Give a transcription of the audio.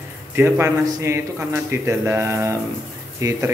Dia panasnya itu karena di dalam heater.